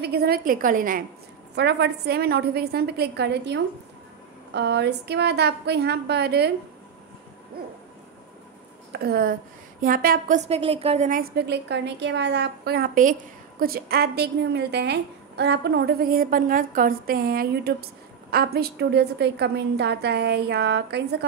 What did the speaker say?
Notification पे click कर लेना है। फटाफट से मैं नोटिफिकेशन पे क्लिक कर लेती हूँ। और इसके बाद आपको यहाँ पे आपको इस पर क्लिक कर देना है। इस पर क्लिक करने के बाद आपको यहाँ पे कुछ ऐप देखने को मिलते हैं और आपको नोटिफिकेशन बंद कर सकते हैं। यूट्यूब आपने स्टूडियो से कोई कमेंट आता है या कहीं से।